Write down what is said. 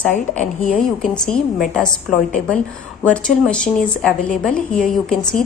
Site, and here you can see Metasploitable virtual machine is available. Here you can see